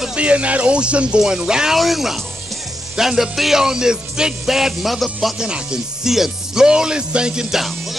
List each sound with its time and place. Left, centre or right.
0.1 s speech: right
1.2 s music: centre
1.8 s speech: centre
3.0 s music: centre
5.4 s music: centre
7.5 s music: centre